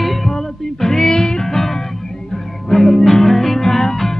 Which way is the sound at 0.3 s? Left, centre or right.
Centre.